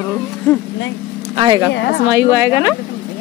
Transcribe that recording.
नहीं आएगा, असमायु आएगा ना।